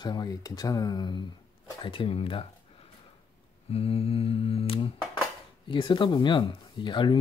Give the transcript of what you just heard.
사용하기 괜찮은 아이템입니다. 이게 쓰다 보면 이게